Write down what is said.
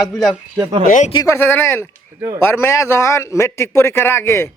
এই কি করছে জানেন, ওর মেয়া যখন মেট্রিক পরীক্ষার আগে।